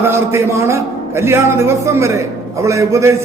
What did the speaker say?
യാഥാർത്ഥ്യമാണ്. കല്യാണ ദിവസം വരെ അവളെ ഉപദേശിച്ചു.